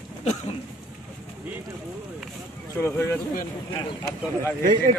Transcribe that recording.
চলো, হয়ে গেছে।